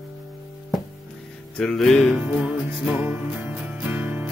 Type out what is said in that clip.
To live once more.